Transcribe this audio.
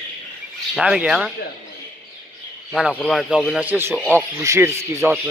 Narigi ham. Mana hurmatli obunachi, shu oq бушерский zot.